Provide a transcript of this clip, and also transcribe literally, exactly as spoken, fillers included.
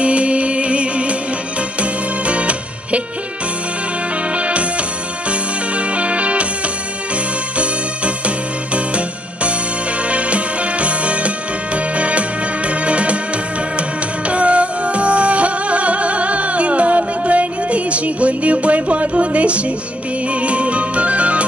嘿嘿。啊，今仔日月亮天是温柔陪伴阮的身边。